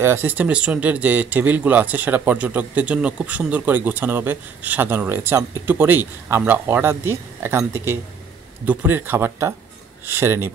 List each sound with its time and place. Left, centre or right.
0.0 s speech: centre